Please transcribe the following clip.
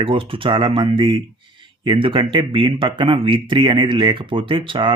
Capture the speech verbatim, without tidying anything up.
గోస్తూ చాలామంది. ఎందుకంటే బీన్ పక్కన వి త్రీ అనేది లేకపోతే చాలా.